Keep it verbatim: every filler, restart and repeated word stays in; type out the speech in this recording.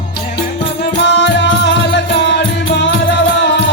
એણે મન માયા લગાડી મારવા.